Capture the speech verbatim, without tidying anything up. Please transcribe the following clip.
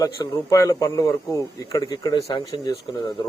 లక్షల రూపాయల పనుల వరకు ఇక్కడికిక్కడే శాంక్షన్ చేసుకునేది.